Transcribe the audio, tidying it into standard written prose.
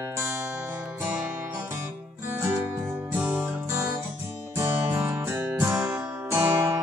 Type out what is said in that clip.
(no speech)